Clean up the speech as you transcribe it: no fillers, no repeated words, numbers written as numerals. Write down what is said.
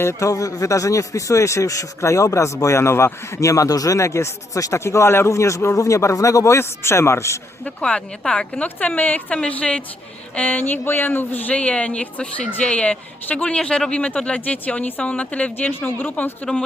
To wydarzenie wpisuje się już w krajobraz Bojanowa. Nie ma dożynek, jest coś takiego, ale również równie barwnego, bo jest przemarsz. Dokładnie, tak. No chcemy żyć, niech Bojanów żyje, niech coś się dzieje. Szczególnie, że robimy to dla dzieci. Oni są na tyle wdzięczną grupą, z którą